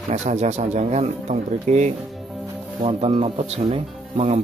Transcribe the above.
Nek sanjang-sanjang kan teng mriki wonten napa jenenge?